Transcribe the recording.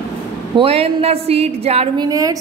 When the seed germinates.